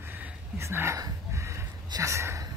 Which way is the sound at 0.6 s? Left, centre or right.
Right.